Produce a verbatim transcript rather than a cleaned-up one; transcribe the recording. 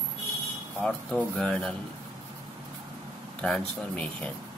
Orthogonal transformation.